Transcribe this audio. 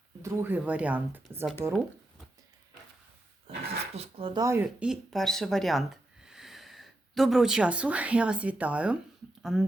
Другий варіант заберу. Зараз поскладаю. І перший варіант. Доброго часу, я вас вітаю.